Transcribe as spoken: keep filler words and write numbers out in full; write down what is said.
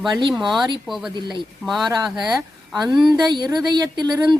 வழி மாறி போவதில்லை. மாறாக அந்த இருதயத்திலிருந்து.